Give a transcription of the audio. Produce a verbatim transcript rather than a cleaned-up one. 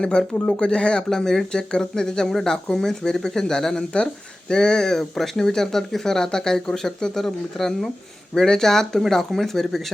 आणि भरपूर लोक जे आहे आपला मेरिट चेक करत नाही, त्याच्यामुळे डॉक्युमेंट्स व्हेरिफिकेशन झाल्यानंतर ते प्रश्न विचारतात की सर, आता काय करू शकतो? तर मित्रांनो, वेळेच्या आत तुम्ही डॉक्युमेंट्स व्हेरिफिकेशन.